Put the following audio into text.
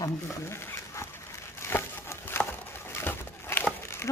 담그고.